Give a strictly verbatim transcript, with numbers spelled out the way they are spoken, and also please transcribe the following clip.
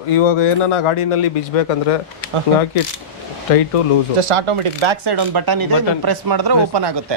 ಇವಾಗ ಏನನ್ನ ಗಾಡಿನಲ್ಲಿ ಬಿಚ್ಚಬೇಕಂದ್ರೆ ಹಾಕಿ tight loose. Just automatic back side ಒಂದು ಬಟನ್ ಇದೆ, ನೀವು ಪ್ರೆಸ್ ಮಾಡಿದ್ರೆ ಓಪನ್ ಆಗುತ್ತೆ.